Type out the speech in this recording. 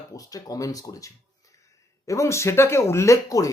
পোস্টে কমেন্টস করেছিল এবং সেটাকে উল্লেখ করে।